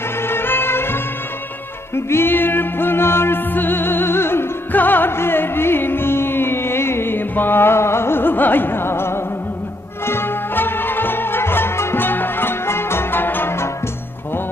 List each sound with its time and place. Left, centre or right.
0.3 s music: left